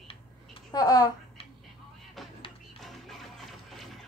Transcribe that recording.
Uh-oh.